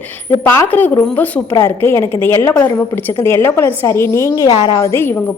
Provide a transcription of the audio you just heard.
இது பார்க்குறதுக்கு ரொம்ப சூப்பராக இருக்குது. எனக்கு இந்த எல்லோ கலர் ரொம்ப பிடிச்சிருக்கு. இந்த எல்லோ கலர் சாரியை நீங்கள் யாராவது இவங்க